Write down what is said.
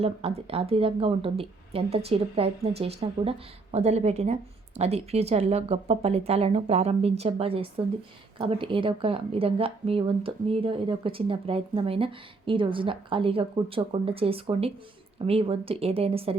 అతీతంగా ఉంటుంది. ఎంత చిరు ప్రయత్నం చేసినా కూడా మొదలుపెట్టిన అది ఫ్యూచర్లో గొప్ప ఫలితాలను ప్రారంభించబజేస్తుంది. కాబట్టి ఏదో ఒక విధంగా మీ వంతు మీరు ఏదో ఒక చిన్న ప్రయత్నమైన ఈ రోజున ఖాళీగా కూర్చోకుండా చేసుకోండి. మీ వంతు ఏదైనా సరే.